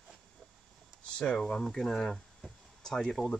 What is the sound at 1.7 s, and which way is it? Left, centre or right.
Speech, centre.